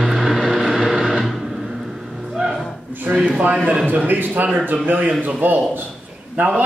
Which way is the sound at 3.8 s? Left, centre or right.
Right.